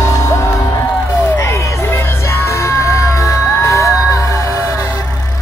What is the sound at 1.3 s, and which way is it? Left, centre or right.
Music, left.